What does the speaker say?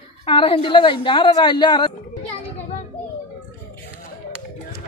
Añára héndilla zaiyum de, añára raille añára.